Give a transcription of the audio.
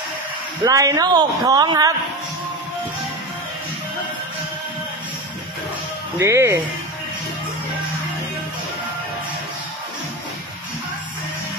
ไหล่หน้าอกท้องครับ ดี